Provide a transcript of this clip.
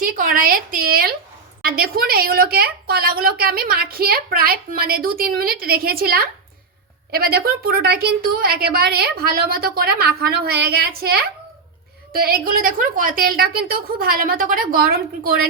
কড়াইয়ে তেল। আর দেখুন এইগুলোকে কলাগুলোকে আমি মাখিয়ে প্রায় 2-3 মিনিট রেখেছিলাম। এবার দেখুন পুরোটা কিন্তু একেবারে ভালো মতো করে মাখানো হয়ে গেছে। তো এগুলো দেখুন তেলটা কিন্তু খুব ভালো মতো করে গরম করে।